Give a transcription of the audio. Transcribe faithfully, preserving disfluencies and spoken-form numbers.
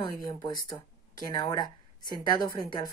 Y bien puesto, quien ahora, sentado frente al.